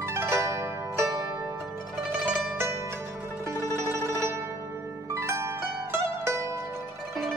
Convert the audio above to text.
(no speech)